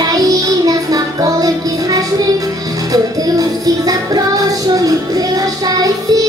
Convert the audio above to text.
Країна смаколики смачних, туди усіх запрошую, пригощаю всіх.